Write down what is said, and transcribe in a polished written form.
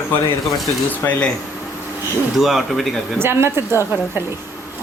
পরে এরকম একটা জুস পাইলে দোয়া অটোমেটিক আসবে না? জান্নাতের দোয়া করো খালি।